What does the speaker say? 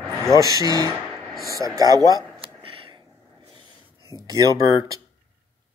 Yoshi Sagawa, Gilbert.